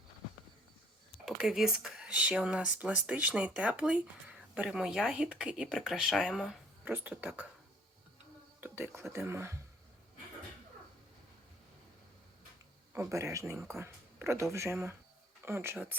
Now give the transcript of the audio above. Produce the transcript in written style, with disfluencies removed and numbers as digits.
Поки віск ще у нас пластичний, теплий, беремо ягідки і прикрашаємо. Просто так туди кладемо. Обережненько. Продовжуємо. Отже,